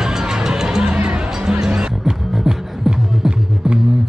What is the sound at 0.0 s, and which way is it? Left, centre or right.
Music, centre.